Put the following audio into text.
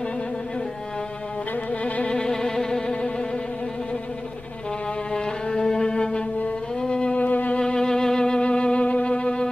(no speech)